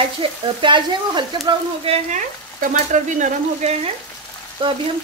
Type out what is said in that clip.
प्याज है वो हल्के ब्राउन हो गए हैं, टमाटर भी नरम हो गए हैं। तो अभी हम